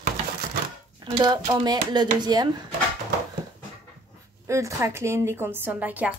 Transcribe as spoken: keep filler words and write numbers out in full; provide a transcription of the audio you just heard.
Là, on met le deuxième. Ultra clean, les conditions de la carte.